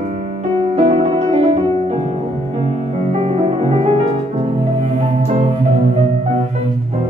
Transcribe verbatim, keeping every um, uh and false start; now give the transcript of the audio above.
(no speech)